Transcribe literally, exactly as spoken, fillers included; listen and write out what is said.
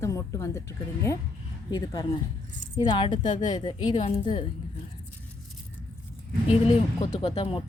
மொட்டு வந்துட்டுருக்குதுங்க. இது பாருங்கள், இது அடுத்தது. இது இது வந்து இதுலேயும் கொத்து கொத்தாக மொட்டு.